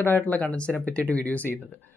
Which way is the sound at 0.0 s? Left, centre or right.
Left.